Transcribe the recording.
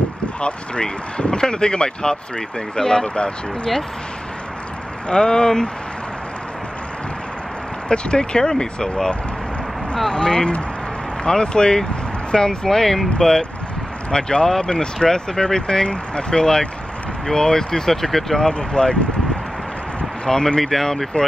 Top three. I'm trying to think of my top three things I love about you. Yes. That you take care of me so well. Aw. I mean, honestly, sounds lame, but my job and the stress of everything, I feel like you always do such a good job of like calming me down before